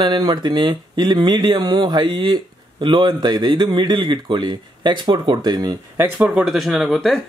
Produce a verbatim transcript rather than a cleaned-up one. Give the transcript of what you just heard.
ನಾನೇನು ಮಾಡ್ತೀನಿ, ಇಲ್ಲಿ medium, high, low ಅಂತ ಇದೆ, ಇದು ಮಿಡಿಲ್ಗೆ ಇಟ್ಕೊಳ್ಳಿ. ಎಕ್ಸ್ಪೋರ್ಟ್ ಕೊಡ್ತೀನಿ. ಎಕ್ಸ್ಪೋರ್ಟ್ ಕೊಟ್ಟಿದ ತಕ್ಷಣ ಏನಾಗುತ್ತೆ?